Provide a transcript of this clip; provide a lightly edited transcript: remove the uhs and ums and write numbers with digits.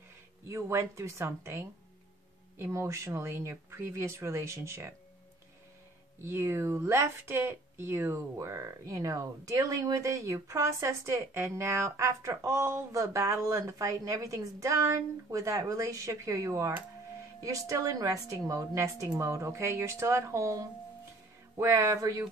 You went through something emotionally in your previous relationship. You left it, you were, you know, dealing with it, you processed it, and now after all the battle and the fight and everything's done with that relationship, here you are. You're still in resting mode, nesting mode, okay? You're still at home, wherever you